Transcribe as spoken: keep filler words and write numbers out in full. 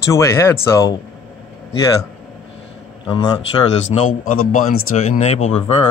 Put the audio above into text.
Two-way head, so yeah. I'm not sure. There's no other buttons to enable reverse.